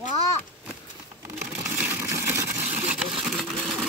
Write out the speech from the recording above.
Wa.